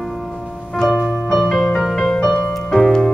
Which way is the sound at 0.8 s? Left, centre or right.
Centre.